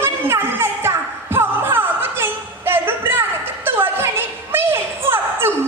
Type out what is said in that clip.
มันงั้นเลยจ้ะผมหอมก็จริง แต่รูปร่างก็ตัวแค่นี้ไม่เห็นอวบอึม